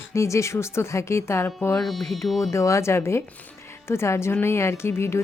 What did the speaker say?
নিজে সুস্থ থাকি, তারপর ভিডিও দেওয়া যাবে। তো তার জন্যই আর কি ভিডিও।